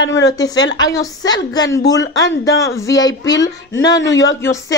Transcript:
Anuel te fè l a yon sèl grenn boul anndan VIP l nan New York, yon sèl.